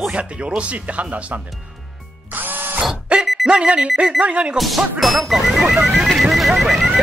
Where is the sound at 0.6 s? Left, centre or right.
Right.